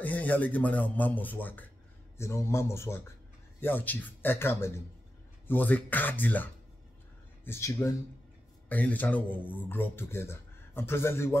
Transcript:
Ihe legi mara man must work. You know, man must work. Ya Chief Eka Medim. He was a car dealer. His children, ẹyin lè channel, we grew up together. And presently, one.